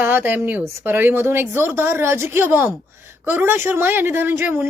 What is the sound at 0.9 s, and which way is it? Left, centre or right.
A woman's voice, right.